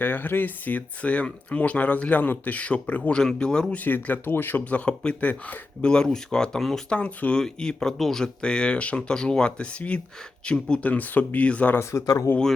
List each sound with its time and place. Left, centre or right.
0.0 s speech: left
3.8 s speech: left; by 7.0 s centre
7.0 s speech: centre
11.8 s speech: left